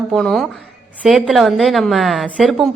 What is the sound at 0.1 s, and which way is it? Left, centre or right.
A woman's voice, centre.